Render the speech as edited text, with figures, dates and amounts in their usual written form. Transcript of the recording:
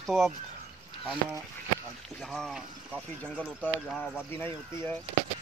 तो अब हम जहाँ काफ़ी जंगल होता है, जहाँ आबादी नहीं होती है,